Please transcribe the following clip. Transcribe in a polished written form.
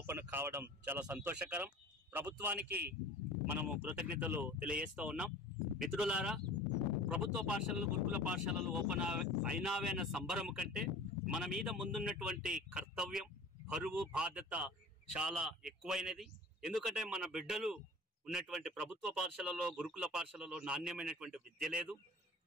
Open కావడం చాలా సంతోషకరం. ప్రభుత్వానికి మనము కృతజ్ఞతలు తెలియజేస్తూ ఉన్నాం. మిత్రులారా, ప్రభుత్వ పాఠశాలలు, గురుకుల పాఠశాలలు ఓపెన్ అయినావే అన్న సంబరం కంటే మన మీద ముందున్నటువంటి కర్తవ్యం, బరువు, బాధ్యత చాలా ఎక్కువైనది. ఎందుకంటే మన బిడ్డలు ఉన్నటువంటి ప్రభుత్వ పాఠశాలలో, గురుకుల పాఠశాలలో నాణ్యమైనటువంటి విద్య లేదు.